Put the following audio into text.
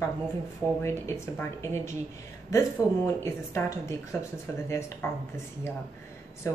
About moving forward, it's about energy. This full moon is the start of the eclipses for the rest of this year. So